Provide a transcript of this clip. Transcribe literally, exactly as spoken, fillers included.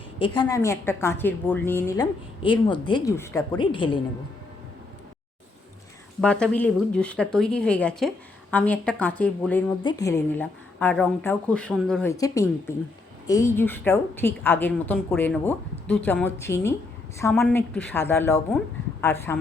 এখানে আমি একটা কাঁচের বোল নিয়ে নিলাম, এর মধ্যে জুসটা করে ঢেলে নেব। বাতাবি লেবুর জুসটা তৈরি হয়ে গেছে। আমি একটা কাঁচের বোলের মধ্যে ঢেলে নিলাম, আর রঙটাও খুব সুন্দর হয়েছে, পিঙ্ক পিঙ্ক। এই জুসটাও ঠিক আগের মতন করে নেব। দু চামচ চিনি, সামান্য একটু সাদা লবণ আর সামান্য।